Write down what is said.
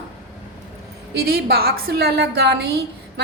ఇది బాక్సులలో కానీ.